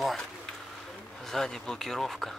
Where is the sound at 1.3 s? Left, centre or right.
Centre.